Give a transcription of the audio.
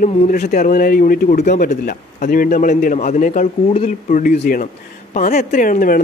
3,60,000 unit കൊടുക്കാൻ പറ്റത്തില്ല. അതിനുവേണ്ടി നമ്മൾ എന്ത് ചെയ്യണം? അതിനേക്കാൾ കൂടുതൽ പ്രൊഡ്യൂസ് ചെയ്യണം. അപ്പോൾ അത് എത്രയാണെന്ന് വേണം.